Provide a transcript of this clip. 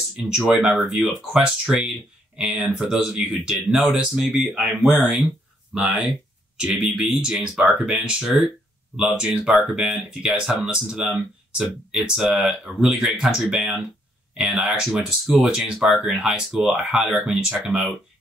Enjoyed my review of Questrade. And for those of you who did notice, maybe I'm wearing my JBB, James Barker Band shirt. Love James Barker Band. If you guys haven't listened to them, it's a really great country band. And I actually went to school with James Barker in high school. I highly recommend you check him out.